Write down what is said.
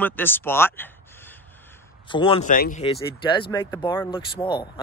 With this spot, for one thing, is it does make the barn look small.